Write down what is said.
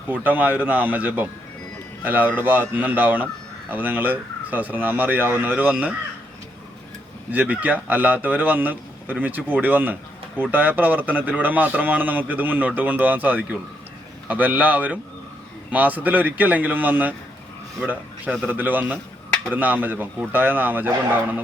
കൂട്ടമായൊരു നാമജപം എല്ലാവരുടെ ഭാഗത്തു നിന്നുണ്ടാവണം. അപ്പോൾ നിങ്ങൾ സഹസ്രനാമം അറിയാവുന്നവർ വന്ന് ജപിക്കുക, അല്ലാത്തവർ വന്ന് ഒരുമിച്ച് കൂടി വന്ന് കൂട്ടായ പ്രവർത്തനത്തിലൂടെ മാത്രമാണ് നമുക്കിത് മുന്നോട്ട് കൊണ്ടുപോകാൻ സാധിക്കുകയുള്ളൂ. അപ്പോൾ എല്ലാവരും മാസത്തിലൊരിക്കലെങ്കിലും വന്ന് ഇവിടെ ക്ഷേത്രത്തിൽ വന്ന് ഒരു നാമജപം, കൂട്ടായ നാമജപം ഉണ്ടാവണമെന്ന്.